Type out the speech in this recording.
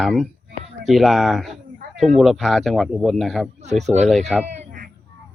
ม กีฬา ทุ่งบูรพาจังหวัดอุบลนะครับ สวยๆเลยครับ